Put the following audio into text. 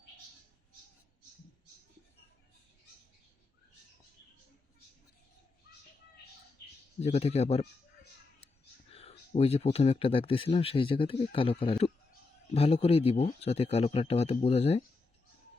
জায়গা থেকে আবার ওই যে প্রথমে একটা দাগ দিয়েছিলাম সেই জায়গা থেকে কালো কালার একটু ভালো করেই দিব, যাতে কালো কালারটা হয়তো বোঝা যায়।